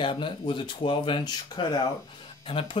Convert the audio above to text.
Cabinet with a 12-inch cutout, and I put